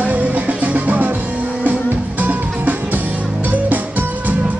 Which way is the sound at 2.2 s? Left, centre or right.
Right.